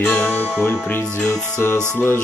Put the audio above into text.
Коль придется сложить.